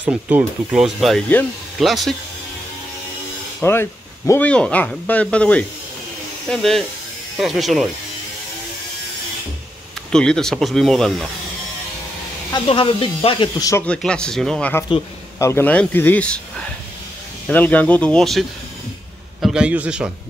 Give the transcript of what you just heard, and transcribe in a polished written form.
Custom tool to close by again, classic. All right, moving on. By the way, and the transmission oil. 2 liters supposed to be more than enough. I don't have a big bucket to soak the clutches, you know. I'm gonna empty this and I'm gonna go to wash it. I'm gonna use this one.